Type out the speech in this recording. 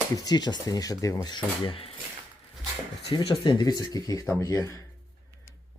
І в цій частині ще дивимося, що є. В цій частині дивіться, скільки їх там є.